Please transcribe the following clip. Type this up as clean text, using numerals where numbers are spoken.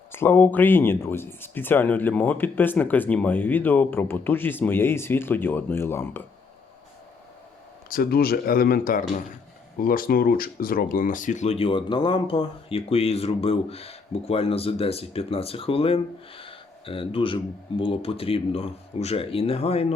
Слава Україні, друзі! Спеціально для мого підписника знімаю відео про потужність моєї світлодіодної лампи. Це дуже елементарна, власноруч зроблена світлодіодна лампа, яку я зробив буквально за 10-15 хвилин. Дуже було потрібно вже і негайно.